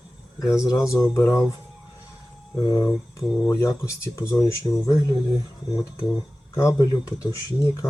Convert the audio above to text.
Я зразу обирав по якості, по зовнішньому вигляді, от по кабелю, по товщині.